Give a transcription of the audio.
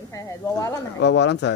Maxay ahayd? Waa waalanahay. Waa waalan tahay.